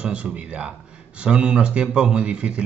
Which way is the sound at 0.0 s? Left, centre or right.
Right.